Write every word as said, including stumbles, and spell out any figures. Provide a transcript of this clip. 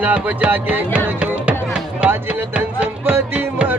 ना बचा के करजो बाजिल धन संपत्ति।